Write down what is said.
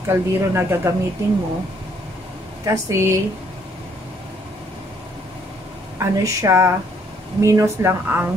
Kaldero na gagamitin mo. Kasi, ano siya, minus lang ang